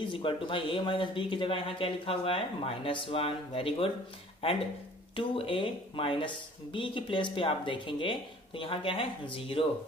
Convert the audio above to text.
Is equal to भाई ए minus B की जगह यहाँ क्या लिखा हुआ है -1, very good. And 2a minus b की प्लेस पे आप देखेंगे तो यहाँ क्या है 0।